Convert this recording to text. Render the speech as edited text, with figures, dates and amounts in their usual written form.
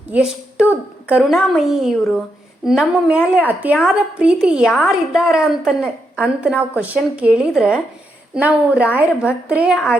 ಎಷ್ಟು ಕರುಣಾಮಯಿ ಇವರು, ನಮ್ಮ ಮೇಲೆ ಅತಿಯಾದ ಪ್ರೀತಿ ಯಾರಿದ್ದಾರ ಅಂತ ನಾವು ಕ್ವಶನ್ ಕೇಳಿದ್ರೆ ನಾವು ರಾಯರ ಭಕ್ತರೇ.